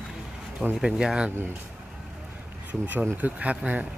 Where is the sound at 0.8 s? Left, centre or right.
Centre.